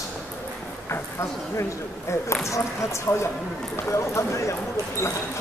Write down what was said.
他是认识，哎，他超仰慕你的，对啊，他们仰慕个屁！